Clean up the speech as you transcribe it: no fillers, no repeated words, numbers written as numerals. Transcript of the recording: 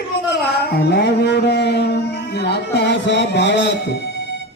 ಅಲಾಗೌಡ, ನಿನ್ನ ಅಟ್ಟಹಾಸ ಬಾಳ ಆತು.